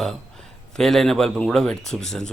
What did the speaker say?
Fail అయిన బల్బును కూడా పెట్టి చూపిస్తాను.